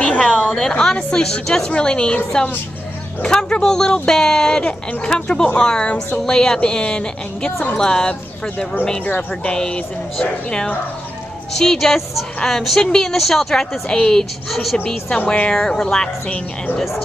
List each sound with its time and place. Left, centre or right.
0.0 s a sound: centre
0.6 s a woman's voice: centre
11.5 s a woman's voice: centre
13.8 s a woman's voice: centre
14.5 s a woman's voice: centre
15.2 s a woman's voice: centre